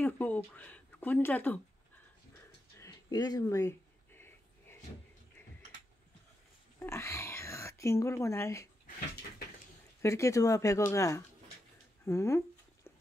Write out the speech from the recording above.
아이고, 군자도 이거 좀 뭐, 아휴, 뒹굴고 날. 그렇게 좋아, 백어가. 응?